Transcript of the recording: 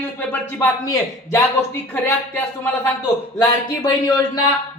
न्यूजपेपरची बातमी आहे. ज्या गोष्टी खऱ्या त्याच तुम्हाला सांगतो. लाडकी बहीण योजना.